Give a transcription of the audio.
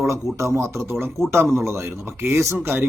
കൂട്ടാമോ അത്രത്തോളം കൂട്ടാമെന്നുള്ളതായിരുന്നു. അപ്പോൾ കേസും കാര്യങ്ങളും.